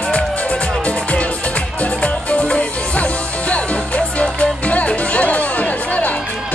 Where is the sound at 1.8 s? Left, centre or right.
Left.